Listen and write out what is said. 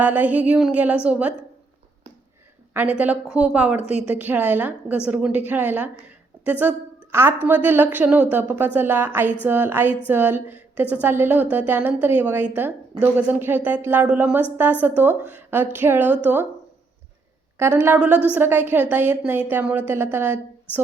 बाळालाही घेऊन गेला सोबत आणि त्याला खूप आवडतं इथं खेळायला, घसरगुंडी खेळायला. त्याचं आतमध्ये लक्ष नव्हतं, पप्पा चला, आई चल, आई चल, त्याचं चाललेलं होतं. त्यानंतर हे बघा इथं दोघंजण खेळतायत. लाडूला मस्त असं तो खेळवतो, कारण लाडूला दुसरं काही खेळता येत नाही, त्यामुळं त्याला त्याला.